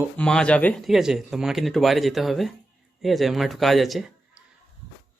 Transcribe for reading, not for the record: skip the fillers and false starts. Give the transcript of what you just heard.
মা যাবে, ঠিক আছে, তো মাকে নিয়ে একটু বাইরে যেতে হবে, ঠিক আছে, মা একটু কাজ আছে।